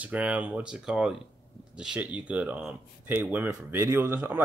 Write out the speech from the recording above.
Instagram, what's it called? The shit you could pay women for videos and stuff. I'm like,